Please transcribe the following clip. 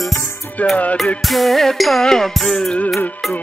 प्यार के काबिल।